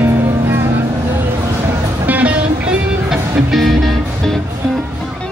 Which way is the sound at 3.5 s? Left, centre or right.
Centre.